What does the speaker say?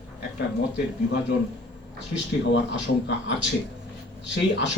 একটা মতের বিভাজন সৃষ্টি হওয়ার আশঙ্কা আছে। সেই।